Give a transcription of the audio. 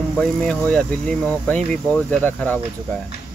मुंबई में हो या दिल्ली में हो, कहीं भी बहुत ज़्यादा ख़राब हो चुका है।